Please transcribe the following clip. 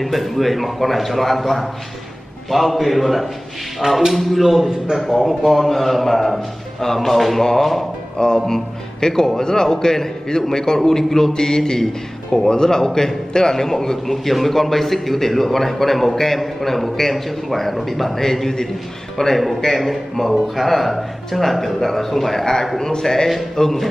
Đến 70 mặc con này cho nó an toàn, quá ok luôn ạ. Uniqlo thì chúng ta có một con mà màu nó cái cổ rất là ok này. Ví dụ mấy con Uniqlo T thì cổ rất là ok, tức là nếu mọi người muốn kiếm mấy con basic thì có thể lựa con này. Con này màu kem, con này màu kem chứ không phải là nó bị bẩn hay như gì. Con này màu kem nhé, màu khá là chắc là kiểu dạng là không phải ai cũng sẽ ưng.